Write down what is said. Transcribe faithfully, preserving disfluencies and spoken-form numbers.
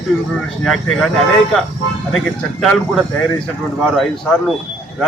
Information యాక్టే కానీ అనేక అనేక చట్టాలను కూడా తయారు చేసినటువంటి వారు. ఐదు సార్లు.